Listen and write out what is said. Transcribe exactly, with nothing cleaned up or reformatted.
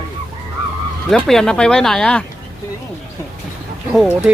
แล้วเปลี่ยนไปไว้ไหนอะ โอ้โห